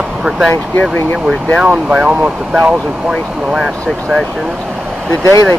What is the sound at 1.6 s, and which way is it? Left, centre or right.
Speech, centre.